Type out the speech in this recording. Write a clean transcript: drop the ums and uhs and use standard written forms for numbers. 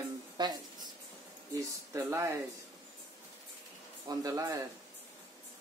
Patch is the line on the line.